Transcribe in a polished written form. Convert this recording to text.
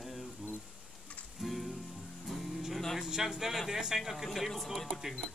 Čak zdajle, da jaz enega, ki treba not potegnem.